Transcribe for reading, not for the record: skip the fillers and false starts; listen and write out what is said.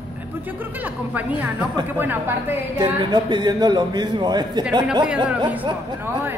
Pues yo creo que la compañía, ¿no? Porque bueno, aparte ella... Terminó pidiendo lo mismo, ¿eh? Terminó pidiendo lo mismo, ¿no?